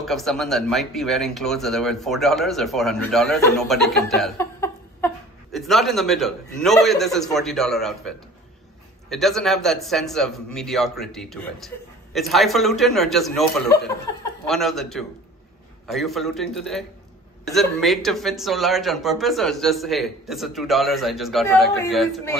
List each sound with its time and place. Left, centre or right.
0.0 s speech: centre
9.1 s speech: centre